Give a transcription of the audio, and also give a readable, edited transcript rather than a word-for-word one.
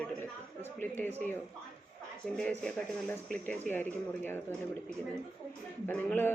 വീട്ടിൽ. Split AC-യോ window AC-യെക്കാട്ടി നല്ല split AC ആയിരിക്കും മുറിക്കകത്ത് തന്നെ പിടിപ്പിക്കുന്നത്. അപ്പം നിങ്ങൾ.